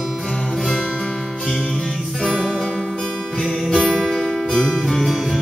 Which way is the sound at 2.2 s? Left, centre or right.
Centre.